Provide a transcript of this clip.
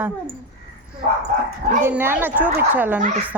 దీన్ని ఏమన్నా చూపించాలనిపిస్తా.